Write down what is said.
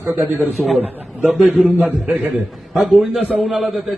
त्या ठिकाणी सोबत डब्बे फिरून जाते त्या ठिकाणी. हा गोविंदा सांगून आला तर.